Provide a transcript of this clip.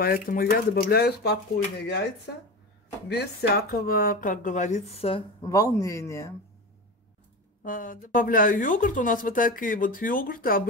Поэтому я добавляю спокойно яйца, без всякого, как говорится, волнения. Добавляю йогурт. У нас вот такие вот йогурты.